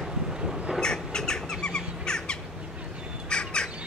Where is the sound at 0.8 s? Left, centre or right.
Centre.